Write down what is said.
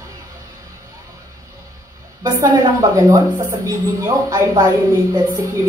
Basta na lang ba ganon, sasabihin nyo, "I violated security